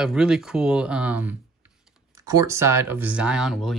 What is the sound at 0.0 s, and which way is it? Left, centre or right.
Speech, centre.